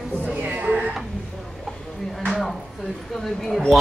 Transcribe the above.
Yeah. I know. So it's gonna be.